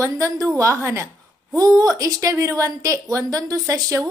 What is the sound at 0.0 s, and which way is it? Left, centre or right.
A woman's voice, right.